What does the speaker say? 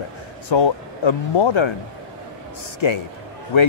So a modern scape where